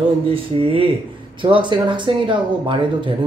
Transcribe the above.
은지 씨, 중학생은 학생이라고 말해도 되는.